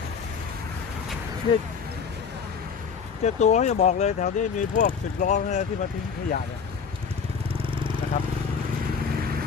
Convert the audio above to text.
นี่ เจ้าตัวเขาจะบอกเลยแถวนี้มีพวก10 ล้อนะที่มาทิ้งขยะเนี่ย นะครับ